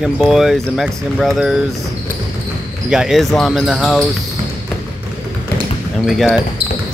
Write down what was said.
Boys, the Mexican Brothers. We got Islam in the house. And we got